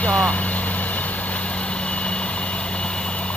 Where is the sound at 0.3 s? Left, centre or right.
Left.